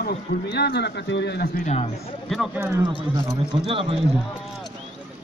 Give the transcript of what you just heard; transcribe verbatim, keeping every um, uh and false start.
Estamos culminando la categoría de las crinas. Que no queda ninguno paisano, me escondió la provincia.